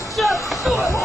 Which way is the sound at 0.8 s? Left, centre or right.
Left.